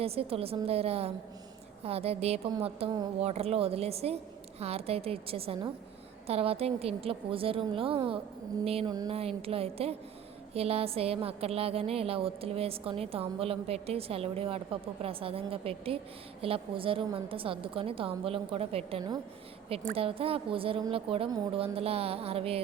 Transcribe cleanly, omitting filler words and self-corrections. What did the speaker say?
చేసి తులసమ్మ దగ్గర అదే దీపం మొత్తం వాటర్లో వదిలేసి హారతి అయితే ఇచ్చేసాను. తర్వాత ఇంక ఇంట్లో పూజ రూమ్లో నేనున్న ఇంట్లో అయితే ఇలా సేమ్ అక్కడలాగానే ఇలా ఒత్తులు వేసుకొని తాంబూలం పెట్టి చలివిడి వడపప్పు ప్రసాదంగా పెట్టి ఇలా పూజ రూమ్ అంతా సర్దుకొని తాంబూలం కూడా పెట్టాను. పెట్టిన తర్వాత ఆ పూజ రూమ్లో కూడా 365.